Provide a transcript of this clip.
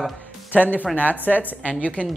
10 different ad sets and you can